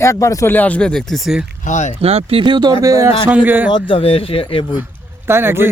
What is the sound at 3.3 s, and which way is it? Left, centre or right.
Speech, right.